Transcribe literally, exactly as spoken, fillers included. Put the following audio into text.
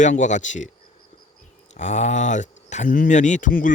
모양과 같이 아, 단면이 둥글.